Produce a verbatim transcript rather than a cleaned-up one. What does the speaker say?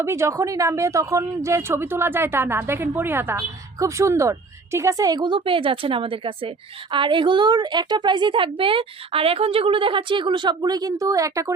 ছবি যখনই নামবে তখন যে ছবি তোলা যায় তা না। দেখেন পরিহাতা খুব সুন্দর, ঠিক আছে? এগুলো পেয়ে যাচ্ছেন আমাদের কাছে। আর এগুলোর একটা প্রাইসই থাকবে। আর এখন যেগুলো দেখাচ্ছি এগুলো সবগুলোই কিন্তু একটা করে।